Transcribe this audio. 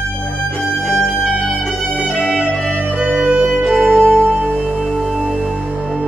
(no speech)